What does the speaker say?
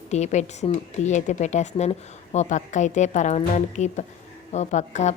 Tea అయితే పెట్టేస్తున్నాను. ఓ పక్క అయితే పరమాన్నానికి, ఓ పక్క.